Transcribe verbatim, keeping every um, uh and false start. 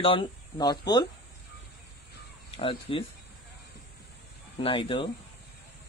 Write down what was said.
On North Pole. Earth is neither.